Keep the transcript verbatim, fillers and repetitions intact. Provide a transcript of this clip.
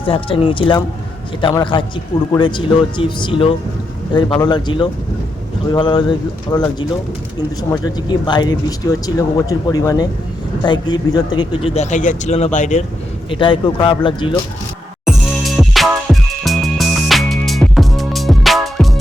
স্ন্যাক্সটা নিয়েছিলাম, সেটা আমরা খাচ্ছি। কুরকুরে ছিল, চিপস ছিল, এদের ভালো লাগছিলো, সবই ভালো ভালো লাগছিলো। কিন্তু সমস্যা হচ্ছে কি, বাইরে বৃষ্টি হচ্ছিলো প্রচুর পরিমাণে, তাই কিছু ভিতর থেকে কিছু দেখাই যাচ্ছিলো না বাইরের, এটাই খুব খারাপ লাগছিলো।